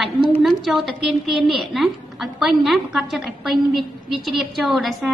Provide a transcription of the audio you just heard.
ច់មូសហ្នឹងចូលទៅគៀនគៀននេះណាឲ្យពេញណាប្រកាសចិត្តឲ្យពេញវាជ្រាបចូលដោយសារ។